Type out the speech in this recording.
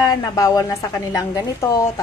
Na bawal na sa kanila ang ganito.